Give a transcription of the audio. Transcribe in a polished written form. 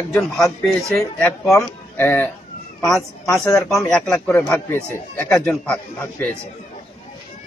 একজন ভাগ পেয়েছে এক কম 5,000 কম 1 লাখ করে ভাগ পেয়েছে, এক একজন ভাগ পেয়েছে।